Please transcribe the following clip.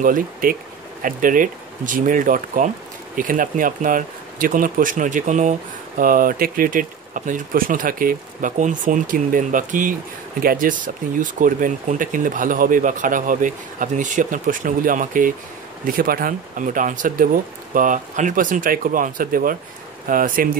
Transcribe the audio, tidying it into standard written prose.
bengalit@gmail.com। এখানে আপনি আপনার যে কোনো প্রশ্ন, যে কোনো টেক রিলেটেড আপনার যদি প্রশ্ন থাকে, বা কোন ফোন কিনবেন বা কী গ্যাজেটস আপনি ইউজ করবেন, কোনটা কিনলে ভালো হবে বা খারাপ হবে, আপনি নিশ্চয়ই আপনার প্রশ্নগুলি আমাকে লিখে পাঠান, আমি ওটা আনসার দেবো বা 100% ট্রাই করবো আনসার দেওয়ার সেম।